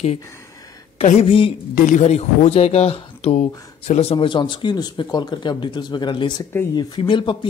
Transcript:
के कहीं भी डिलीवरी हो जाएगा। तो sellers number on screen, उसमें कॉल करके आप डिटेल्स वगैरह ले सकते हैं। ये फीमेल पप्पी।